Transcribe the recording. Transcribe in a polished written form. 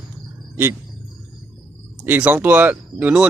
อีกสองตัวอยู่นู่น